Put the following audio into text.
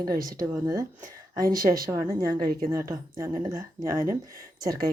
കഴിച്ചിട്ട് പോകുന്നത്. അതിന് ശേഷമാണ് ഞാൻ കഴിക്കുന്നത് കേട്ടോ. അങ്ങനെ ദാ ഞാനും ചെറുക്കൻ.